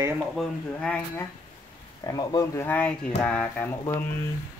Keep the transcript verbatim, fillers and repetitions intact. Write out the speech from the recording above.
Cái mẫu bơm thứ hai nhé. Cái mẫu bơm thứ hai thì là cái mẫu bơm.